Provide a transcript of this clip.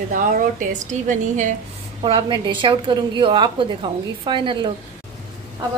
और टेस्टी बनी है। और अब मैं डिश आउट करूँगी और आपको दिखाऊंगी फाइनल लुक। अब।